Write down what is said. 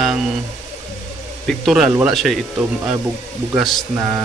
Ang pectoral wala siya ito bugas na.